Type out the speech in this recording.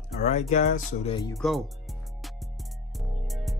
All right, guys, so there you go.